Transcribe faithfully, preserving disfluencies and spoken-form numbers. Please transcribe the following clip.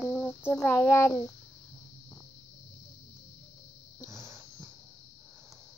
Bayan.